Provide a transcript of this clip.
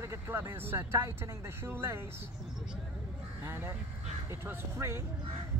Cricket Club is tightening the shoelace, and it was free.